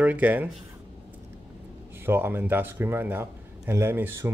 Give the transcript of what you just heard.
Again. So I'm in that screen right now, and let me zoom.